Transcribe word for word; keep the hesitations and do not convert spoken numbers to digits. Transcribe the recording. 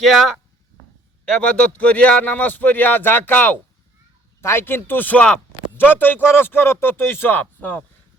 এবাদত করিয়া নামাজ পড়িয়া যা খাও তাই কিন্তু সব, যতই খরচ করো ততই সব। সব।